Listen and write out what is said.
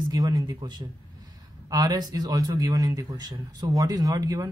Given in the question. RS is also given in the question. So what is not given?